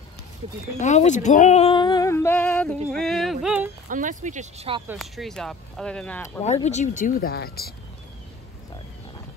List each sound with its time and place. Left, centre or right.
0.7 s speech: left; by 2.8 s centre
2.9 s yodeling: centre
3.9 s speech: right
4.8 s speech: centre
6.4 s speech: centre